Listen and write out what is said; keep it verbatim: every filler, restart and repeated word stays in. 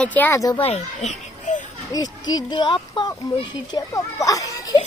त्याचे आजोबा आहे. इतकी म्हशीचे पप्पा.